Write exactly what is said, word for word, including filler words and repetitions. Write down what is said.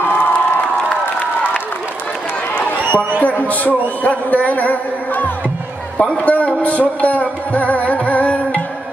ꯄꯥꯡꯀꯟꯁꯨ ꯀꯟꯗꯅ ꯄꯥꯡꯇꯞꯁꯨ ꯇꯞꯇꯅ.